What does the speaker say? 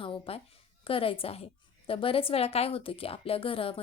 हा उपाय करायचा आहे. तर बरेच वेळा काय होतं की आपल्या घरामध्ये.